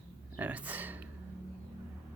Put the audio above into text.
Evet.